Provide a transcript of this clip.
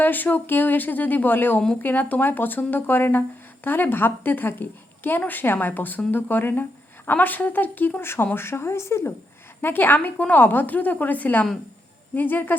বয়সেও কেউ এসে যদি বলে অমুকে না তোমায় পছন্দ করে না, তাহলে ভাবতে থাকি কেন সে আমায় পছন্দ করে না, আমার সাথে তার কী কোনো সমস্যা হয়েছিল, নাকি আমি কোনো অভদ্রতা করেছিলাম। নিজের কাছে।